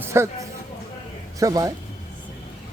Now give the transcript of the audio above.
Sepai.